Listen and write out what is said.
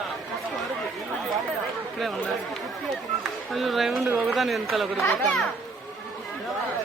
ఇక్కడే ఉన్నారు. అయ్యో, రెండు ఒకదాని వెనకాల ఒకటి పోతాను.